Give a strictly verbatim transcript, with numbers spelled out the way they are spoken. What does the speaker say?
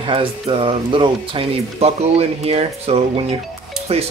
It has the little tiny buckle in here, so when you place